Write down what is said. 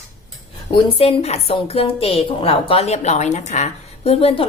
วุ้นเส้นผัดทรงเครื่องเจของเราก็เรียบร้อยนะคะ เพื่อนๆทด